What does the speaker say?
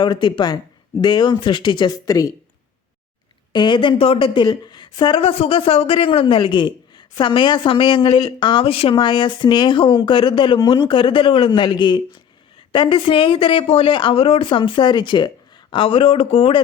പ്രവർത്തിപ്പാൻ ദൈവം സൃഷ്ടിച്ച സ്ത്രീ. ഏദൻ തോട്ടത്തിൽ സർവ്വസുഖ സൗകര്യങ്ങളും നൽകി, സമയാസമയങ്ങളിൽ ആവശ്യമായ സ്നേഹവും കരുതലും മുൻകരുതലുകളും നൽകി, തന്റെ സ്നേഹിതരെ പോലെ അവരോട് സംസാരിച്ച് അവരോട് കൂടെ.